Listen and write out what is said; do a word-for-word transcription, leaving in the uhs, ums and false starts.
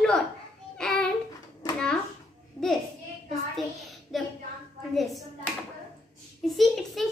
Float. And now this is the, the this. You see, it's